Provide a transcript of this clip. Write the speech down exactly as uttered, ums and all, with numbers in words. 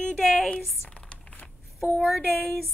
Days, four days.